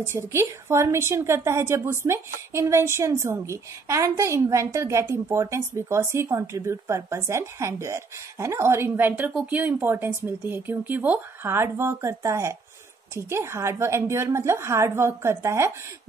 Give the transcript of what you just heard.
Culture की formation करता है जब उसमें इन्वेंशंस होंगी। And the inventor get importance because he contribute purpose and endeavour, है ना। और इन्वेंटर को क्यों इंपॉर्टेंस मिलती है? क्योंकि वो हार्ड वर्क करता है, ठीक है। Hard work, endure मतलब हार्ड वर्क करता है।